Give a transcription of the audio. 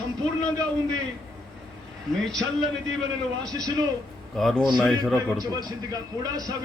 సంపూర్ణంగా ఉంది. మీ చల్లని దీవెనలు ఆశీస్సులు కారుమూరి నాగేశ్వరరావు కొడుకు. ఉంచవలసిందిగా కూడా.